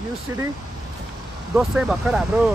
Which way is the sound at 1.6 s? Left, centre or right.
Centre.